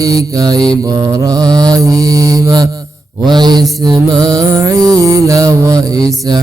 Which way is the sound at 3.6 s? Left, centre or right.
Right.